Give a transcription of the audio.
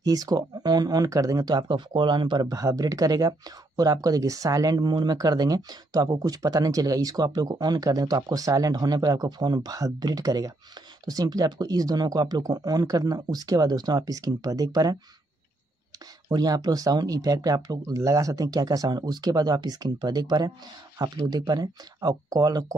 इसको ऑन कर देंगे तो आपका कॉल आने पर वाइब्रेट करेगा। और आपका देखिए साइलेंट मोड में कर देंगे तो आपको कुछ पता नहीं चलेगा। इसको आप लोग को ऑन कर देंगे तो आपको साइलेंट होने पर आपका फ़ोन वाइब्रेट करेगा। तो सिंपली आपको इस दोनों को आप लोग को ऑन करना। उसके बाद दोस्तों आप स्क्रीन पर देख पा रहे हैं और यहाँ आप लोग साउंड इफेक्ट आप लोग लगा सकते हैं क्या क्या साउंड। उसके बाद आप स्क्रीन पर देख पा रहे हैं, आप लोग देख पा रहे हैं और कॉल।